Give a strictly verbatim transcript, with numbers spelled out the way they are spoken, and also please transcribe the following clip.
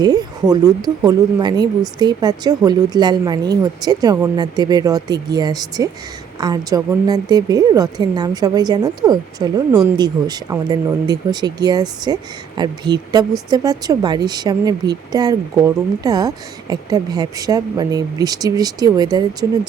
হলুদ হলুদ মানেই বুঝতেই পারছো, হলুদ লাল মানেই হচ্ছে জগন্নাথ দেবের রথ এগিয়ে আসছে। আর জগন্নাথ দেবের রথের নাম সবাই জানো তো? চলো, নন্দী ঘোষ, আমাদের নন্দী ঘোষ এগিয়ে আসছে। আর ভিড়টা বুঝতে পারছো, বাড়ির সামনে ভিড়টা আর গরমটা একটা ভ্যাবসা, মানে বৃষ্টি বৃষ্টি ওয়েদারের জন্য।